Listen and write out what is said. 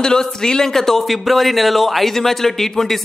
అందులో శ్రీలంకతో ఫిబ్రవరి నెలలో 5 మ్యాచ్ల T20